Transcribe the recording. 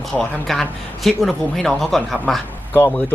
ขอทำการเช็คอุณหภูมิให้น้องเขาก่อนครับมา ก็มือ